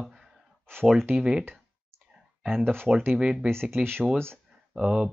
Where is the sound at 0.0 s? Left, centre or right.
Centre.